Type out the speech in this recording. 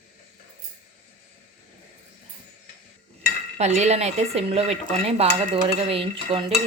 పల్లీలను అయితే సిమ్లో పెట్టుకొని బాగా దోరగా వేయించుకోండి.